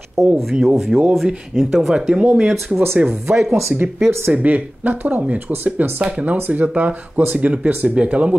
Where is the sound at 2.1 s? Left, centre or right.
Right.